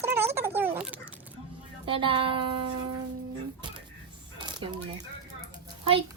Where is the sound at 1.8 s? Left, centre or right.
Centre.